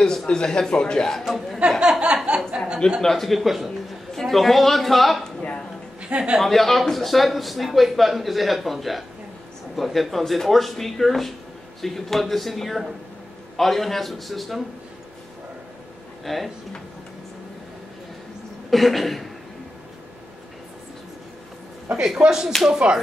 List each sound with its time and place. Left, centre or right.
0.0 s a man's voice: centre
1.2 s a man's voice: centre
1.8 s a sound: centre
3.0 s a man's voice: centre
6.0 s speech: right
6.4 s a man's voice: centre
16.3 s a man's voice: centre
18.7 s a man's voice: centre
21.9 s speech: centre